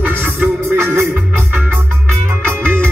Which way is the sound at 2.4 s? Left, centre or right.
Right.